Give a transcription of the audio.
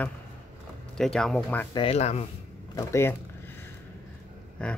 Sẽ chọn một mặt để làm đầu tiên.